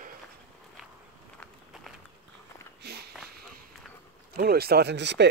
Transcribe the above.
Oh, it's starting to spit.